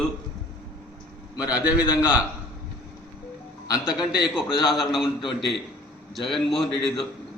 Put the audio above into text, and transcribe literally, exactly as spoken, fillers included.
మరి అదేవిధంగా అంతకంటే ఎక్కువ ప్రజాదరణ ఉన్నటువంటి జగన్మోహన్ రెడ్డి.